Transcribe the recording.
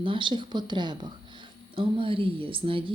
Наших потребах. О Маріє, з надією.